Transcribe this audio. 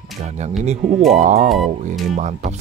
Dan yang ini, wow, ini mantap.